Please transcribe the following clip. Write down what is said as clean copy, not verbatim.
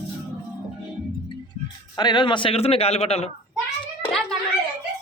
అరే ఈరోజు మస్తు ఎగురుతున్నాయి గాలిపటాలు.